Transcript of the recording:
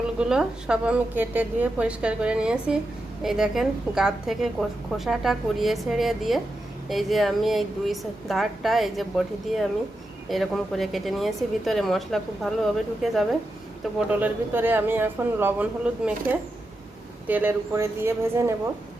পটলগুলো সব আমি কেটে ধুয়ে পরিষ্কার করে নিয়েছি। এই দেখেন, গা থেকে খোসাটা কুড়িয়ে ছেড়ে দিয়ে এই যে আমি এই দুই ধারটা এই যে বটি দিয়ে আমি এরকম করে কেটে নিয়েছি। ভিতরে মশলা খুব ভালোভাবে ঢুকে যাবে। তো পটলের ভিতরে আমি এখন লবণ হলুদ মেখে তেলের উপরে দিয়ে ভেজে নেব।